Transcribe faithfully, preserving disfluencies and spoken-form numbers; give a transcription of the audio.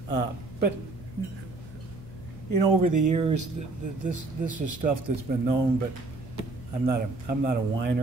Uh, but you know, over the years, th- th- this this is stuff that's been known. But I'm not a I'm not a whiner.